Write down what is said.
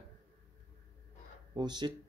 Bullshit.